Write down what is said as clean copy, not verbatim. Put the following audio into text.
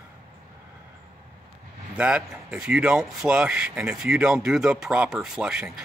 That if you don't flush and if you don't do the proper flushing.